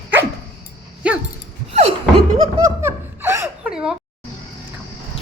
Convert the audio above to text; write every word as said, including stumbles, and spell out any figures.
ওরে বাবা।